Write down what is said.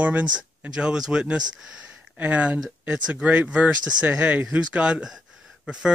Mormons and Jehovah's Witness, and it's a great verse to say, hey, who's God referring?